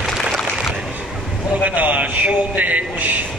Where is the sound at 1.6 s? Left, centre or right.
Right.